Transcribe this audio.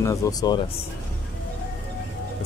Unas 2 horas.